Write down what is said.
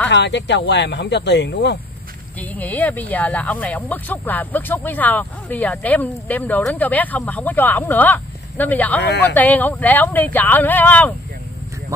À, chắc cho quà mà không cho tiền đúng không? Chị nghĩ bây giờ là ông này ông bức xúc là bức xúc biết sao không? Bây giờ đem đồ đến cho bé không mà không có cho ổng nữa, nên bây giờ ổng không có tiền ổng để ổng đi chợ nữa, hiểu không?